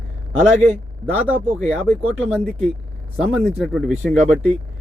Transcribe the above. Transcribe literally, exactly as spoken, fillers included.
అలాగే దాదాపు ఒక యాభై కోట్ల మందికి సంబంధించినటువంటి విషయం కాబట్టి.